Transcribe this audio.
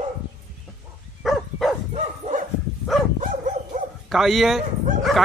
共伊的。